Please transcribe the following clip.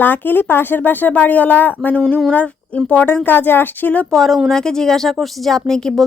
Luckily পাশের বাসার বাড়িওয়ালা, মানে উনি ওনার ইম্পর্টেন্ট কাজে আসছিল, পরে ওনাকে জিজ্ঞাসা করছি যে আপনি কি।